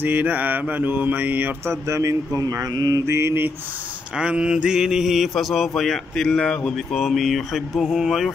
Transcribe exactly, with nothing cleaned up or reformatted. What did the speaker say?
آمنوا من يرتد منكم عن دينه عن دينه فسوف يأتي الله بقوم يحبهم.